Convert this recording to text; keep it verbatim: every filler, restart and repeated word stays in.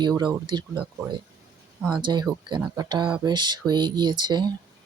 ওরা ওদেরগুলো করে। যাই হোক, কেনাকাটা বেশ হয়ে গিয়েছে।